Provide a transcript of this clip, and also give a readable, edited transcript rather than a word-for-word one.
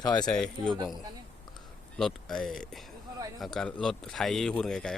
ถอยใส่อยู่หม่อง รถไอ้ อาการรถไถอยู่พุ่นไกลๆ